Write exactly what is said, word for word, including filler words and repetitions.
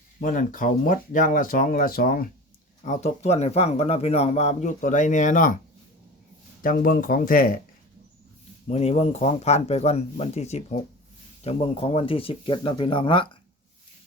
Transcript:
เมื่อนั้นเขาหมดอย่างละสองละสอง เอาทบทวนให้ฟังก่อนเนาะพี่น้องว่าอยู่ตัวใดแน่เนาะ จังเบิ่งของแท้ มื้อนี้เบิ่งของผ่านไปก่อนวันที่สิบหก จังเบิ่งของวันที่สิบเจ็ดเนาะพี่น้องเนาะ